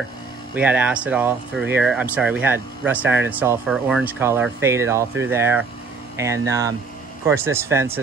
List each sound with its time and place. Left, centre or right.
0.6 s speech: centre